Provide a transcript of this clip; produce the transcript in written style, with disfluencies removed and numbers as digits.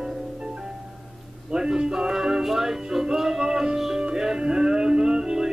Like the starlights above us in heavenly.